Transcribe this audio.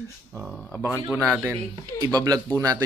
Oh, abangan po natin. Iba-vlog po natin.